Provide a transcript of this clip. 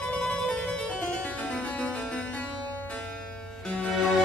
(no speech)